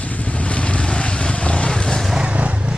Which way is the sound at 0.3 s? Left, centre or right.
Left.